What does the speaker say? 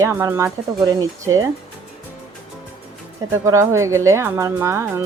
আমার মা থেতো করে নিচ্ছে। থেতো করা হয়ে গেলে আমার মা।